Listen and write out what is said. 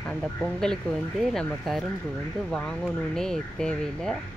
அந்த பொங்கலுக்கு வந்து நம்ம கரும்பு வந்து வாங்கணுன்னே தேவையில்லை.